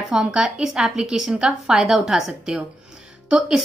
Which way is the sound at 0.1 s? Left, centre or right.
Centre.